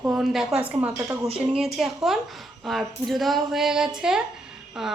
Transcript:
এখন দেখো আজকে মাথাটা ঘষে নিয়েছি এখন, আর পুজো দেওয়া হয়ে গেছে।